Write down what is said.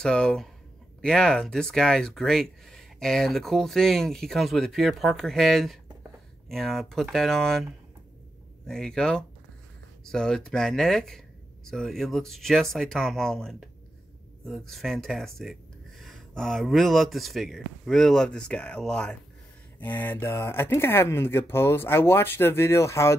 So, yeah, this guy is great. And the cool thing, he comes with a Peter Parker head. And I put that on. There you go. So it's magnetic. So it looks just like Tom Holland. It looks fantastic. I really love this figure. Really love this guy a lot. And I think I have him in a good pose. I watched the video how